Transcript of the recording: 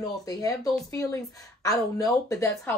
Know if they have those feelings. I don't know, but that's how